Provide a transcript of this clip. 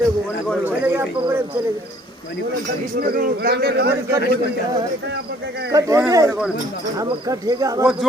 चले गए, पकड़े चले गए। कट है, हम कट है। वो जो।